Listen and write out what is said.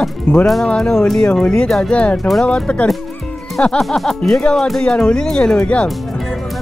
बुरा ना मानो, होली है, होली है चाचा, थोड़ा बहुत तो करे। ये क्या बात है यार, होली नहीं खेलोगे क्या आप?